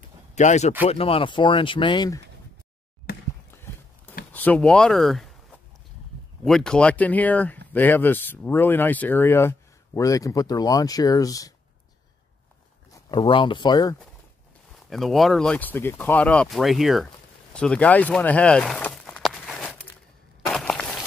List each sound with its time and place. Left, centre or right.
0.4 s speech: left
4.3 s speech: centre
6.4 s speech: centre
13.1 s speech: centre
14.9 s speech: centre
17.6 s a sound: centre